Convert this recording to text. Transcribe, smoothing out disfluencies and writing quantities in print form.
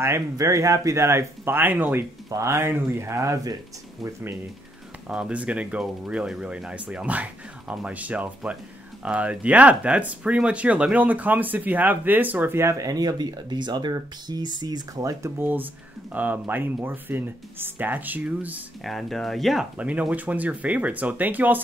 I'm very happy that I finally, finally have it with me. This is gonna go really, really nicely on my shelf. But yeah, that's pretty much here. Let me know in the comments if you have this or if you have any of these other PC's collectibles, Mighty Morphin statues. And yeah, let me know which one's your favorite. So thank you all so